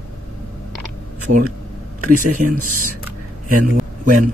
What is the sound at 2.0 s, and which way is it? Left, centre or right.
Speech, right.